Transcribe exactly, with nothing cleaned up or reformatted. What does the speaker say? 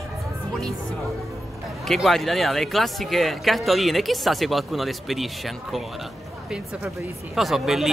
Buonissimo. Che guardi, Daniela, le classiche cartoline, chissà se qualcuno le spedisce ancora. Penso proprio di sì. Però sono bellissime.